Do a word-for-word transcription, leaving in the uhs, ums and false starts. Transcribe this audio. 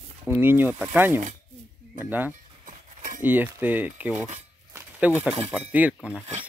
Un niño tacaño, ¿verdad? Y este, que vos te gusta compartir con las personas.